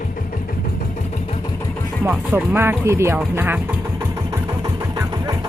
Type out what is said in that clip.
เหมาะสมมากทีเดียวนะคะ